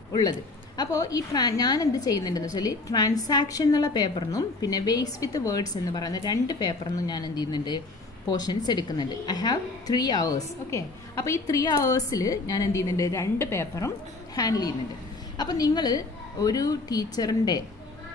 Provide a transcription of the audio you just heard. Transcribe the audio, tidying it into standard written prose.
ഉള്ളത്. അപ്പോൾ ഞാൻ എന്ത് ചെയ്യുന്നുണ്ടെന്ന് വെച്ചാൽ ട്രാൻസാക്ഷൻ എന്നുള്ള പേപ്പറിനും പിന്നെ വേസ് വിത്ത് വേർഡ്സ് എന്ന് പറയുന്ന രണ്ട് പേപ്പറിനും ഞാൻ എന്ത് ചെയ്യുന്നുണ്ട്, പോർഷൻസ് എടുക്കുന്നുണ്ട്. I have 3 hours. Okay, അപ്പോൾ ഈ 3 അവേഴ്സിൽ ഞാൻ എന്ത് ചെയ്യുന്നുണ്ട്, രണ്ട് പേപ്പറും ഹാൻഡിൽ ചെയ്യുന്നുണ്ട്. അപ്പോൾ നിങ്ങൾ ഒരു ടീച്ചറിന്റെ